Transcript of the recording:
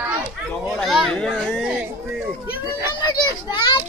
2 horas y media. You remember this bag?